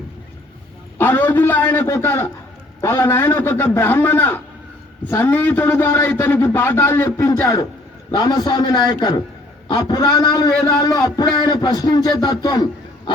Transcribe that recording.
ఆ రోజుల్లో ఆయనకు ఒక వాళ్ళ నాయన ఒక బ్రాహ్మణ సన్నిహితుడు ద్వారా ఇతనికి పాఠాలు చెప్పించాడు రామస్వామి నాయకర్. ఆ పురాణాలు వేదాల్లో అప్పుడే ఆయన ప్రశ్నించే తత్వం.